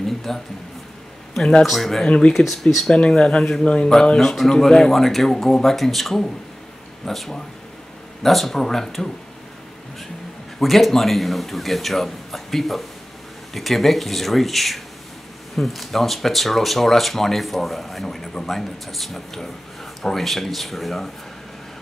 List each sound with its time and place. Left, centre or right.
0.0 s a sound: centre
1.6 s speech: centre
2.9 s speech: centre
4.2 s speech: centre
10.6 s speech: centre